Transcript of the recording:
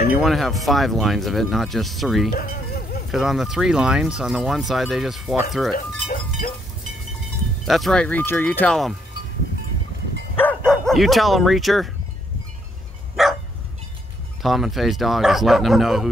And you want to have 5 lines of it, not just 3. Because on the 3 lines, on the one side, they just walk through it. That's right, Reacher. You tell them. You tell them, Reacher. Tom and Faye's dog is letting them know who.